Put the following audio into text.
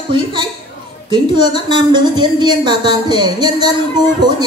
Quý khách, kính thưa các nam nữ diễn viên và toàn thể nhân dân khu phố nhà.